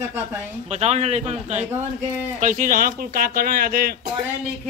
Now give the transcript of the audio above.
सकत हई। बताओ ना लइकन लइकवन के कैसे रहा कुल का करें आगे। पढ़े लिखे।